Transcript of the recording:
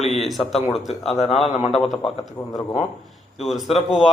சத்தம் கொடுத்து அதனால் அந்த மண்டபத்தை பார்க்கறதுக்கு வந்திருக்கோம். இது ஒரு சிறப்பு.